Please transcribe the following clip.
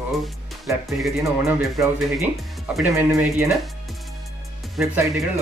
හෝ ලැප් එකක තියෙන ඕනම වෙබ් බ්‍රවුසර් එකකින් අපිට මෙන්න මේ කියන වෙබ්සයිට් එකට.